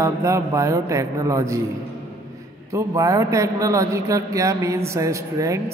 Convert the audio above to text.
Of the biotechnology. तो biotechnology का क्या मीन्स है स्टूडेंट्स?